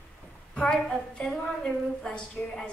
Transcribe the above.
Part of Fiddler on the Roof last year as